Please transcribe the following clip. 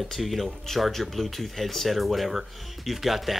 To, you know, charge your Bluetooth headset or whatever, you've got that.